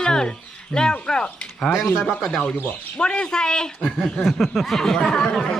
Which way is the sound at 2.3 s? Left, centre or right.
Left.